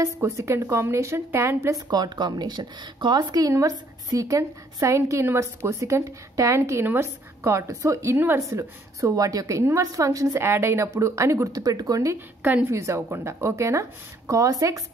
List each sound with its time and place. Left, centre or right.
0.0 s a woman's voice: right
1.9 s a woman's voice: right
12.4 s a woman's voice: right
12.7 s a woman's voice: right